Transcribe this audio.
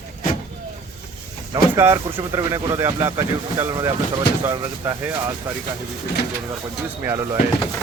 नमस्कार, कृषी मित्र विनय कुरोदे, आपल्या हक्काच्या युट्यूब चॅनलमध्ये आपलं सर्वांचे स्वागत आहे. आज तारीख आहे 20 एप्रिल 2025. मी आलेलो आहे.